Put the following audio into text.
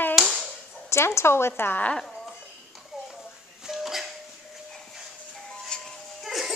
Gentle with that.